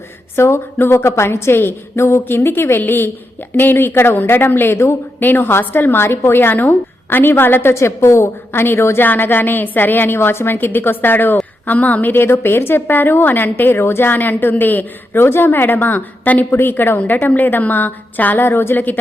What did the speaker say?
So నువ్వు ఒక పని చేయి, నువ్వు కిందికి వెళ్ళి నేను ఇక్కడ ఉండడం లేదు, నేను హాస్టల్ మారిపోయాను అని వాళ్ళతో చెప్పు అని రోజా అనగానే సరే అని వాచ్మెన్ కిందికొస్తాడు. అమ్మా మీరేదో పేరు చెప్పారు అని అంటే రోజా అని అంటుంది. రోజా మేడమా, తనిప్పుడు ఇక్కడ ఉండటం లేదమ్మా, చాలా రోజులకి.